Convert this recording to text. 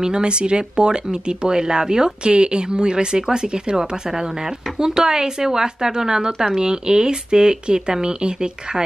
Mí no me sirve por mi tipo de labio, que es muy reseco, así que este lo voy a pasar a donar. Junto a ese voy a estar donando también este, que también es de